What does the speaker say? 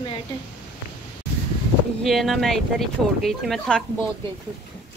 Mat है। ये ना मैं इधर ही छोड़ गई थी, मैं थक बहुत गई थी।